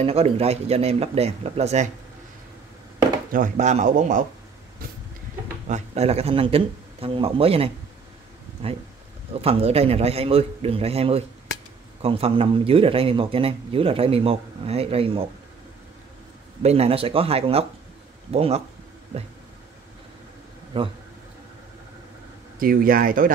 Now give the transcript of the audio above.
Nó có đường ray để cho anh em lắp đèn, lắp laser. Rồi ba mẫu, bốn mẫu. Rồi đây là cái thanh năng kính, thân mẫu mới nha anh em. Đấy. Ở phần ở đây là ray 20, đường ray 20. Còn phần nằm dưới là ray 11 nha anh em, dưới là ray 11. Đấy, ray 11. Bên này nó sẽ có hai con ốc, bốn ốc. Đây. Rồi. Chiều dài tối đa.